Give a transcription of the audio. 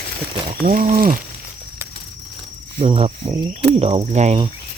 จักดอกเนาะ เบิ่งครับ โอ้ย ดอกใหญ่